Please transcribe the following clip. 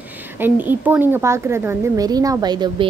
And இப்போது நீங்கள் பார்க்குறது வந்து மெரினா பை the pay.